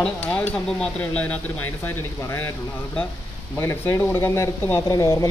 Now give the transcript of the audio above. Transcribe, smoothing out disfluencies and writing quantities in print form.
ആ ഒരു സംഭവം മാത്രമേ ഉള്ളൂ അതിനകത്തൊരു മൈനസായിട്ട് എനിക്ക് പറയാനായിട്ടുള്ളൂ. അതിവിടെ നമുക്ക് ലെഫ്റ്റ് സൈഡ് കൊടുക്കാൻ നേരത്ത് മാത്രം നോർമൽ.